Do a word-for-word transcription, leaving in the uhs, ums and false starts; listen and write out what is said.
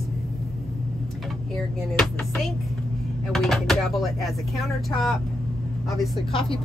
Here again is the sink, and we can double it as a countertop. Obviously coffee